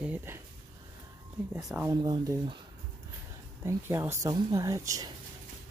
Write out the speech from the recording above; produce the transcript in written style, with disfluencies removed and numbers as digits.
I think that's all I'm going to do. Thank y'all so much.